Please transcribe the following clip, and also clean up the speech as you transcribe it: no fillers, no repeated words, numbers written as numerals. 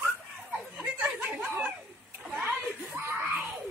Mitä?